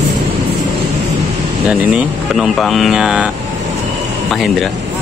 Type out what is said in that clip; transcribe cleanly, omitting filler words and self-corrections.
Dan ini penumpangnya Mahendra.